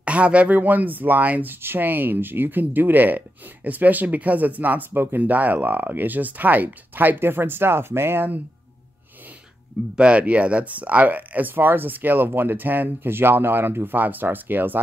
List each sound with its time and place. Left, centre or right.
0.0 s speech: right
9.9 s speech: centre